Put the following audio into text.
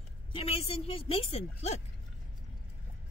Here, Mason. Here's Mason. Look.